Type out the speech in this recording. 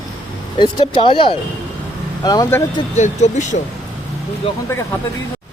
Step 4000, আর আমার দেখাচ্ছে 2400। তুই যখন থেকে হাতে দিয়েছ।